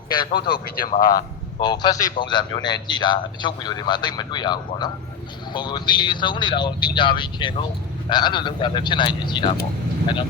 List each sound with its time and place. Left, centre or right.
0.3 s speech: left
1.5 s a man's voice: centre